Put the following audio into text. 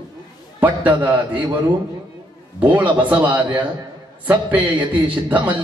ಪಟ್ಟದ ದೇವರು, ಬೋಳ ಬಸವಾರ್ಯ, ಸಪ್ಪೆಯ ಯತಿ ಸಿದ್ಧಮಲ್ಲಿ.